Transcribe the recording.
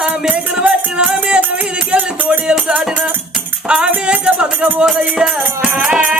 మేకను పట్టిన మేక వీధికెళ్ళి తోడేలు దాటిన ఆ మేక బతకబోదయ్యా.